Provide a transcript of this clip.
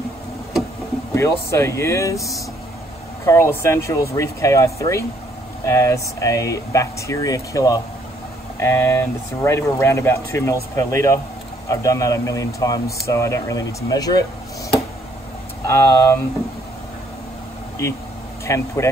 We also use Coral Essentials Reef KI3 as a bacteria killer, and it's a rate of around about 2 mils per liter. I've done that a million times, so I don't really need to measure it. You can put